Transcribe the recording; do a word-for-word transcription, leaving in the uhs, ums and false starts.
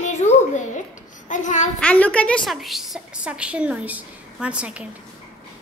Remove it and have And look at the suction noise. One second.